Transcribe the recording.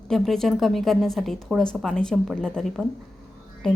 Temperature कमी करण्यासाठी थोडंसं पाणी शिंपडलं तरी पण.